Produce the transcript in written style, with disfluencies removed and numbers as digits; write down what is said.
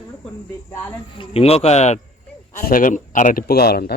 ఇంకొక సగం అర టిప్పు కావాలంట.